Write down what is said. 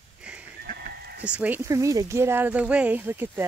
Just waiting for me to get out of the way. Look at that.